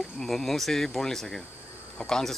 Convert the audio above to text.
मुंह से बोल नहीं सके और कान से।